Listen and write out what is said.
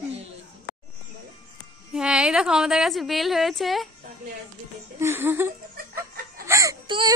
হ্যাঁ, এই দেখো আমাদের কাছে বেল হয়েছে। তুমি।